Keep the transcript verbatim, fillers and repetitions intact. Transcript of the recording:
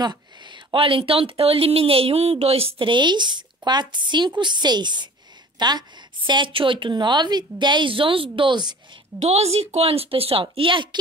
Ó. Olha, então eu eliminei um, dois, três, quatro, cinco, seis, tá? sete, oito, nove, dez, onze, doze. doze cones, pessoal. E aqui